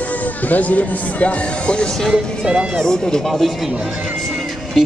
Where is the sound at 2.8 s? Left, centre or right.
Centre.